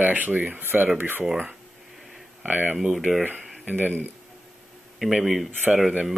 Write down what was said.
Actually fed her before I moved her, and then you maybe fed her then.